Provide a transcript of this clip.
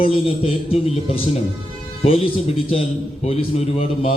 ഇതിനകത്ത് ഏറ്റവും വലിയ പ്രശ്നം, പോലീസ് പിടിച്ചാൽ പോലീസിന് ഒരുപാട്.